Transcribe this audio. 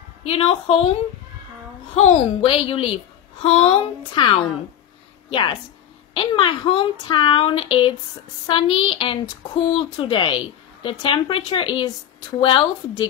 You know home? Home, where you live. Hometown. Yes. In my hometown, it's sunny and cool today. The temperature is 12 degrees.